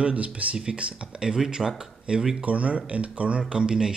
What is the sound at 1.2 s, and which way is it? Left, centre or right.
Speech, right.